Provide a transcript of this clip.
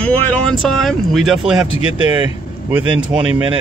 Somewhat on time. We definitely have to get there within 20 minutes.